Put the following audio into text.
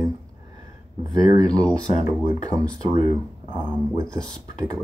Very little sandalwood comes through with this particular.